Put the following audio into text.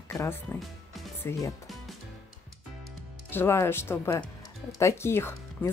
красный цвет. Желаю, чтобы таких